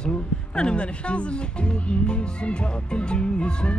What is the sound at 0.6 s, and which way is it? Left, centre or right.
Music, left.